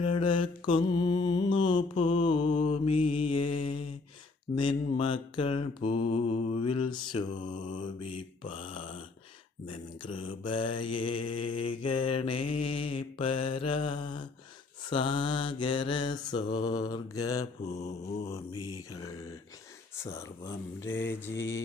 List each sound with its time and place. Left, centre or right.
0.0 s mantra: centre
7.3 s mantra: left
17.7 s mantra: left
18.7 s mantra: centre